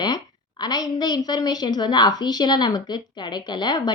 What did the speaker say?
ஆனால் இந்த இன்ஃபர்மேஷன்ஸ் வந்து அஃபிஷியலாக நமக்கு கிடைக்கல. பட்.